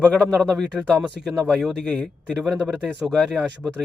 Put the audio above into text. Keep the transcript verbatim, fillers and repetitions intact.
അപകടം നടന്ന വീട്ടിൽ താമസിക്കുന്ന വയോധികയെ തിരുവനന്തപുരത്തെ സ്വകാര്യ ആശുപത്രിയിൽ.